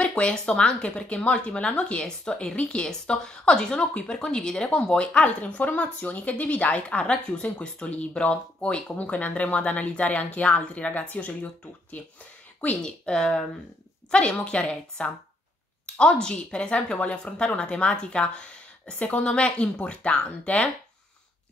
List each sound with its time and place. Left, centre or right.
0.0 s a sound: left
0.3 s speech: centre
12.8 s speech: centre